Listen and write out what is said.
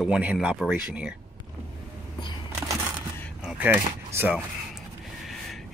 One-handed operation here. Okay, so.